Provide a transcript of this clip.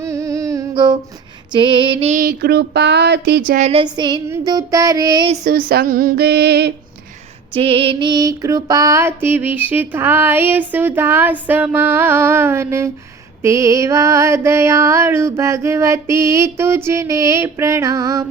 જેની કૃપાથી જલ સિંધુ તરે સુસંગે, જેની કૃપાથી વિષ થાય સુધા સમાન, તેવા દયાળુ ભગવતી તુજને પ્રણામ.